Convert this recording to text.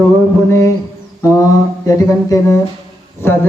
प्रबळपणे या ठिकाणी त्यानं सादर.